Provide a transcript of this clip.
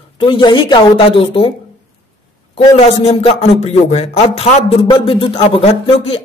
तो यही क्या होता है दोस्तों, कोलराउश नियम का अनुप्रयोग है। अर्थात दुर्बल विद्युत अपघटनों की